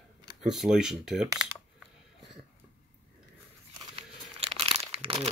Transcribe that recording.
Installation tips.